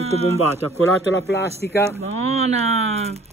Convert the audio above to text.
Tutto bombato, ha colato la plastica. Buona.